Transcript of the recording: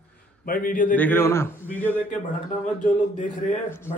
भाई वीडियो देख रहे हो ना, वीडियो देख के भड़कना मत, जो लोग देख रहे हैं।